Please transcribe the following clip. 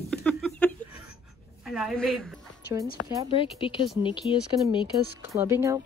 And I made Joanne's fabric because Nikki is gonna make us clubbing out.